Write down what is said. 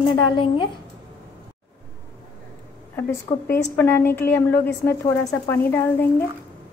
में डालेंगे। अब इसको पेस्ट बनाने के लिए हम लोग इसमें थोड़ा सा पानी डाल देंगे।